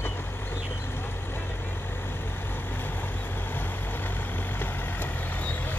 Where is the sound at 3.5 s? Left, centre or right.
Left.